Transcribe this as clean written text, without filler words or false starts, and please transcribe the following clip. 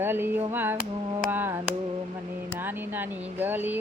ગલીઓમાં ઘૂમવા દો, મને નાની નાની ગલીઓ.